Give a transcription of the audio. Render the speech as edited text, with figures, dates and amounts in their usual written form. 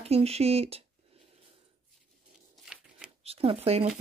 Sheet. Just kind of playing with